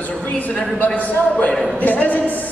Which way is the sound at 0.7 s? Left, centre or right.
Left.